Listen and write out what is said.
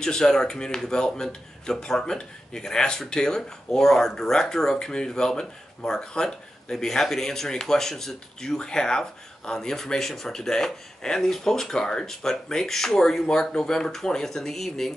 Us at our Community Development Department. You can ask for Taylor or our Director of Community Development, Mark Hunt. They'd be happy to answer any questions that you have on the information for today and these postcards, but make sure you mark November 20th in the evening.